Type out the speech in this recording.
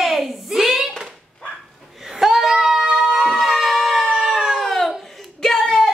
E... Ah! Galera,